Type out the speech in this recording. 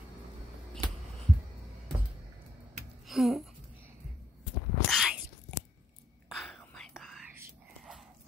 Guys, oh my gosh.